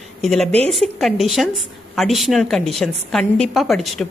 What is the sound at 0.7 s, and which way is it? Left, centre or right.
A woman's voice, centre.